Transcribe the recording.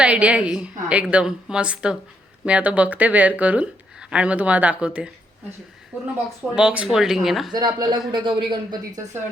Idea ही एकदम मस्त. मी आता बघते वेअर करून आणि मग तुम्हाला दाखवते. अशी पूर्ण box. Box folding आहे ना? जर आपल्याला कुठे गौरी गणपतीचा सण.